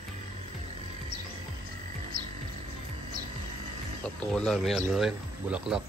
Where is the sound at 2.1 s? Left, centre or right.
Right.